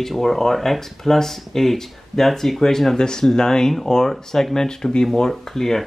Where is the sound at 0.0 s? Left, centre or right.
Centre.